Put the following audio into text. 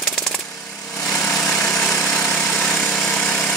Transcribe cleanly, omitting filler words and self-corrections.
(no speech)